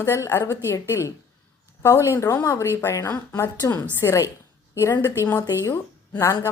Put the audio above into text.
முதல் 68 பவுலின் ரோமாபுரி பயணம் மற்றும் சிறை. 2 தீமோத்தேயு 4ஆம்